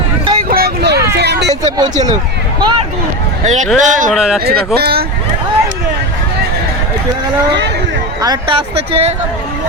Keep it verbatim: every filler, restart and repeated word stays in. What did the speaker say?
ওই ঘোড়াগুলো সে এসে পৌঁছলো। এই একটা ঘোড়া যাচ্ছে দেখো। এই একটা। এই চলে গেল, আরেকটা আসতেছে।